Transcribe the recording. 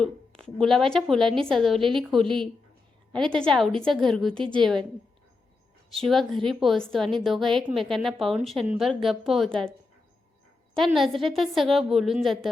गुलाबाच्या फुलांनी सजवलेली खोली आणि त्याच्या आवडीचं घरगुती जेवण. शिवा घरी पोहोचतो आणि दोघं एकमेकांना पाहून क्षणभर गप्प होतात. त्या नजरेतच सगळं बोलून जातं.